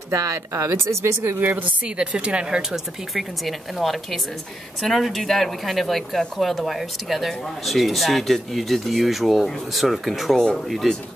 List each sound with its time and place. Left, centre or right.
0.1 s a woman's voice: right
1.4 s a woman's voice: right
1.9 s speech: centre